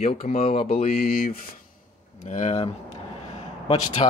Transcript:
Yokomo, I believe. Bunch of tie